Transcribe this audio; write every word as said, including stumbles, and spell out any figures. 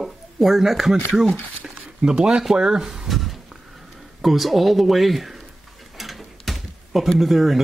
Wire not coming through. And the black wire goes all the way up into there into